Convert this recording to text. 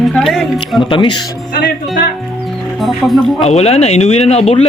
Kain. Matamis. Saan yung tuta? Para pag nabukas. Ah, wala na. Inuwi na na aborla.